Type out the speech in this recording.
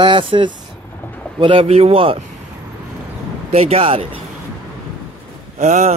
Glasses, whatever you want. They got it.